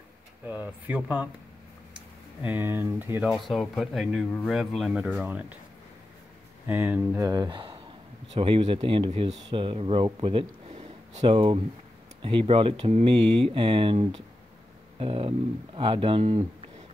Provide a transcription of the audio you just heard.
Fuel pump, and he had also put a new rev limiter on it, and so he was at the end of his rope with it. So he brought it to me, and I done.